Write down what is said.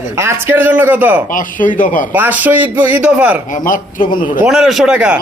আজকের জন্য কত? 500 ঈদ অফার। 500 ঈদ অফার। হ্যাঁ, মাত্র 1500 টাকা। 1500 টাকা।